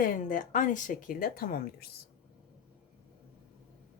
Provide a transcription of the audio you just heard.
De aynı şekilde tamamlıyoruz.